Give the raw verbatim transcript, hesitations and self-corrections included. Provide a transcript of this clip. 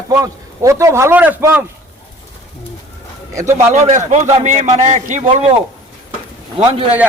Response, অত ভালো response, এত ভালো রেসপন্স, আমি মানে কি বলবো, মন জুড়ে যায়।